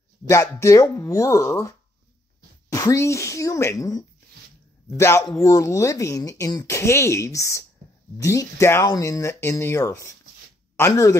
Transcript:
That there were pre-human that were living in caves deep down in the earth, under the